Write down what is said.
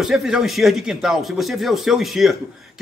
Você fizer um enxerto de quintal, se você fizer o seu enxerto, que